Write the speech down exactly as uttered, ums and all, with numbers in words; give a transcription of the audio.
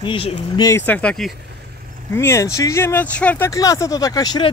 niż w miejscach takich miększych. Ziemia czwarta klasa to taka średnia.